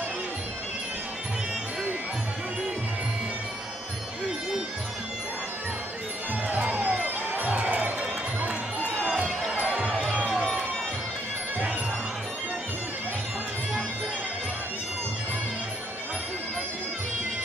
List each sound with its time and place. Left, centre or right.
6.7 s music: right
9.5 s music: right